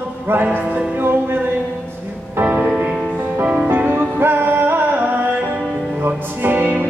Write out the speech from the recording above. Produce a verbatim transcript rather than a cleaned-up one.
The price that you're willing to pay. You cry in your tea.